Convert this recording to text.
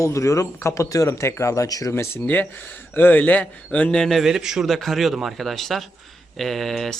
Dolduruyorum, kapatıyorum tekrardan çürümesin diye. Öyle önlerine verip şurada karıyordum arkadaşlar.